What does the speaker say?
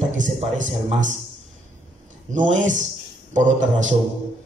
Que se parece al más. No es por otra razón.